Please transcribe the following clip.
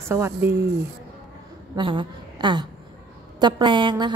สวัสดี นะคะอ่ะ จะแปลงนะคะ